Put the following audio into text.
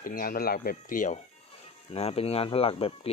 เป็นงานพลักแบบเกลียว นะเป็นงานพลักแบบเกลียว